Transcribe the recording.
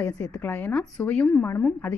சேர்த்துக்கலாம். ஏன்னா சுவையும் மனமும் அதிக.